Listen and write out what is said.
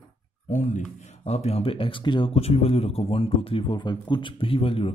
Only. आप यहाँ पे x की जगह कुछ भी वैल्यू रखो, 1 2 3 4 5 कुछ भी वैल्यू रखो।